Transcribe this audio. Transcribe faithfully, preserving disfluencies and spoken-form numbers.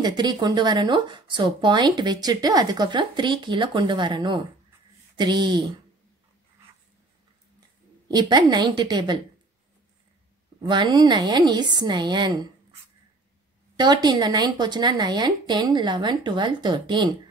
இந்த த்ரீ கொண்டு வரணும். ஸோ பாயிண்ட் வச்சுட்டு அதுக்கப்புறம் த்ரீ கீழே கொண்டு வரணும். த்ரீ. இப்போ ninth table. One nine is nine. தேர்ட்டீனில் nine போச்சுன்னா nine, ten, eleven, twelve, thirteen.